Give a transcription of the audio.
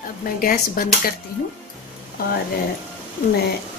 अब मैं गैस बंद करती हूँ और मैं।